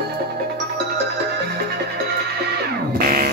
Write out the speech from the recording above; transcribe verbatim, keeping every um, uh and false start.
(no speech)